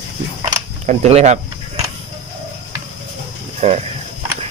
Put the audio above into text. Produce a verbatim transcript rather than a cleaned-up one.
กันตึงเลยครับ อ่า